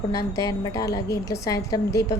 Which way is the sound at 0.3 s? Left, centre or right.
Centre.